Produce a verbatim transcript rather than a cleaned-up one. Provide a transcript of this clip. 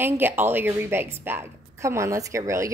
And get all of your rebates back. Come on, let's get real.